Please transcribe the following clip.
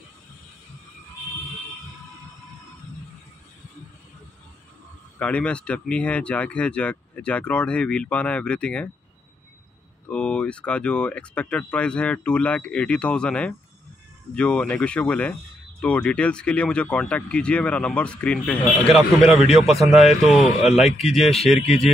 गाड़ी में स्टेपनी है, जैक है, जैक रॉड है, व्हील पाना है, एवरीथिंग है। तो इसका जो एक्सपेक्टेड प्राइस है 2,80,000 है, जो नेगोशिएबल है। तो डिटेल्स के लिए मुझे कांटेक्ट कीजिए, मेरा नंबर स्क्रीन पे है। अगर आपको मेरा वीडियो पसंद आए तो लाइक कीजिए, शेयर कीजिए।